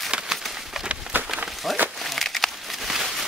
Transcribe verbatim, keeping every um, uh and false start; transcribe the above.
Oi.